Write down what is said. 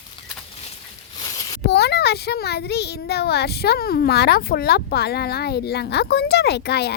போன வருஷம் மாதிரி இந்த வருஷம் மரம் ஃபுல்லாக பழம்லாம் இல்லைங்க, கொஞ்சம் வெக்காயாக.